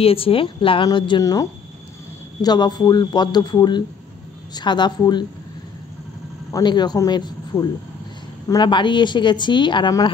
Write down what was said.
দিয়েছে লাগানোর জন্য, জবা ফুল, পদ্ম ফুল, সাদা ফুল, অনেক রকমের ফুল। আমরা বাড়ি এসে গেছি আর আমার।